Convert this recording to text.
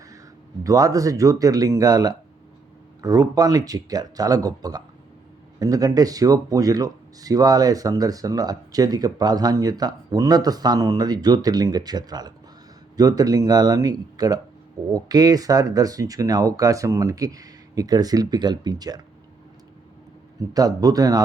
ద్వాదశ జ్యోతిర్లింగాల రూపాన్ని చెక్కారు చాలా గొప్పగా. ఎందుకంటే శివ పూజలో, శివాలయ సందర్శనలో అత్యధిక ప్రాధాన్యత, ఉన్నత స్థానం ఉన్నది జ్యోతిర్లింగ క్షేత్రాలకు. జ్యోతిర్లింగాలని ఇక్కడ ఒకేసారి దర్శించుకునే అవకాశం మనకి ఇక్కడ శిల్పి కల్పించారు. ఇంత అద్భుతమైన.